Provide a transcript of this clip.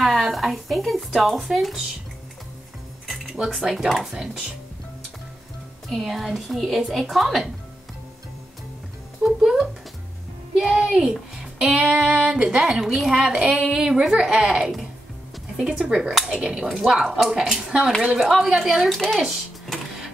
I think it's Dolfinch. Looks like Dolfinch. And he is a common. Whoop whoop. Yay! And then we have a river egg. I think it's a river egg anyway. Wow, okay. That one really, oh, we got the other fish.